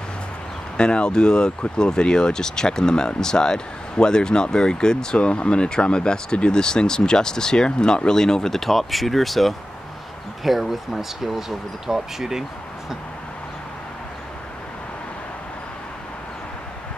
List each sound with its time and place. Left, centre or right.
0.7 s speech: left; by 12.4 s centre